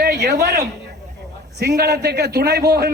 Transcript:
எவரும் சிங்களத்துக்கு துணை போகின்ற.